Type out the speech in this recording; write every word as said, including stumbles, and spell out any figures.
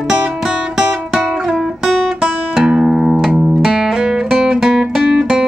(no speech)